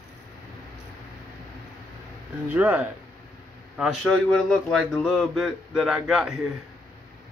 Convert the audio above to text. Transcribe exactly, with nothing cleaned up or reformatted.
And drag. I'll show you what it looked like, the little bit that I got here.